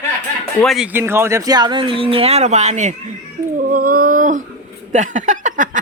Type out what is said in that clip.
กูว่าจะกินของแซ่บๆนั่นยิงแง่ละบาดนี่โอ้แต่